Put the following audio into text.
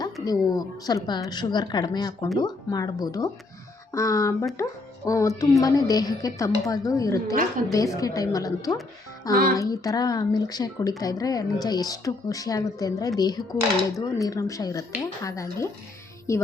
ನೀವು ಸ್ವಲ್ಪ ಶುಗರ್ ಕಡಿಮೆ ಹಾಕ್ಕೊಂಡು ಮಾಡ್ಬೋದು. ಬಟ್ ತುಂಬಾ ದೇಹಕ್ಕೆ ತಂಪಾಗೂ ಇರುತ್ತೆ. ಬೇಸಿಗೆ ಟೈಮಲ್ಲಂತೂ ಈ ಥರ ಮಿಲ್ಕ್ ಶೇಕ್ ಕುಡಿತಾಯಿದ್ರೆ ನಿಜ ಎಷ್ಟು ಖುಷಿಯಾಗುತ್ತೆ ಅಂದರೆ, ದೇಹಕ್ಕೂ ಒಳ್ಳೆಯದು, ನೀರಿನಂಶ ಇರುತ್ತೆ. ಹಾಗಾಗಿ.